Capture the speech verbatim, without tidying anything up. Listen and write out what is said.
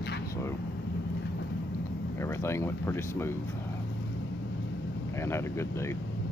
So everything went pretty smooth and had a good day.